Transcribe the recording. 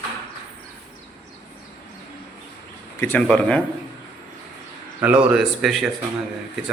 Kitchen பாருங்கள், நல்ல ஒரு ஸ்பேஷியஸான கிச்சன்.